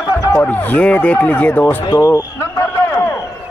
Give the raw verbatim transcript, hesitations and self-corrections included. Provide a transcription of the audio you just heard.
और ये देख लीजिए दोस्तों।